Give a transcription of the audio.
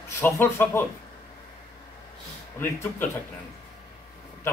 সফল সফল। উনি চুপ করে থাকলেন।